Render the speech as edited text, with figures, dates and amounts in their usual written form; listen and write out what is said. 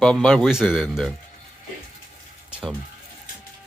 밥 말고 있어야 되는데 참.